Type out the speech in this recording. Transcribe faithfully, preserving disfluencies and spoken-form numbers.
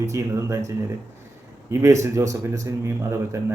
ചെയ്യുന്നത് എന്താണെന്ന് വെച്ച് കഴിഞ്ഞാൽ ഈ ബേസിൽ ജോസഫിന്റെ സിനിമയും അതേപോലെ തന്നെ.